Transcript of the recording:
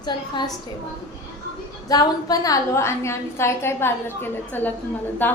चल फास्ट आहे बघा. जाऊन पण आलो आणि आम्ही काय काय बाजार केलं, चला तुम्हाला.